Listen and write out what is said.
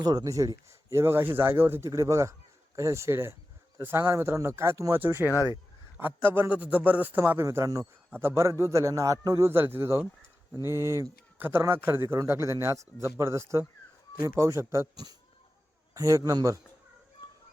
सोडत नाही शेळी. हे बघा, अशी जागेवरती तिकडे बघा कशा शेळ्या आहे. तर सांगा ना मित्रांनो, काय तुम्हाला विषय येणार आहे? आत्तापर्यंत तर जबरदस्त माप आहे मित्रांनो. आता बरेच दिवस झाले यांना, 8-9 दिवस झाले तिथे जाऊन आणि खतरनाक खरेदी करून टाकली त्यांनी आज जबरदस्त. तुम्ही पाहू शकतात, हे एक नंबर.